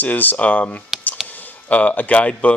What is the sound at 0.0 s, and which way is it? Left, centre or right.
Speech, left.